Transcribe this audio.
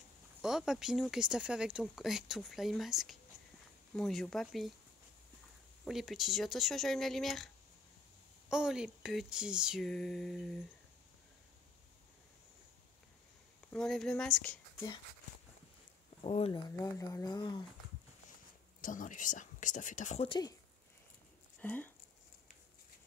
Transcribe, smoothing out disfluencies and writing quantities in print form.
Oh, Papinou, qu'est-ce que t'as fait avec ton fly mask? Mon dieu, papy. Oh, les petits yeux. Attention, j'allume la lumière. Oh, les petits yeux. On enlève le masque. Viens. Oh là là là là. Attends, on enlève ça. Qu'est-ce que t'as fait? T'as frotté? Hein?